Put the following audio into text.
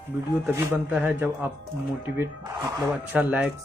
Video तभी बनता है जब आप मोटिवेट मतलब अच्छा लाइक।